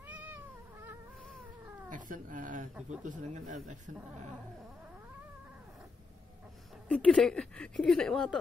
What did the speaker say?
Action, di foto senengan action. Iki nek watuk.